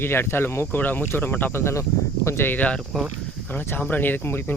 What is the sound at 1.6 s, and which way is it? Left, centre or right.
Speech, left.